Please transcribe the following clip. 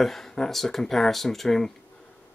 That's a comparison between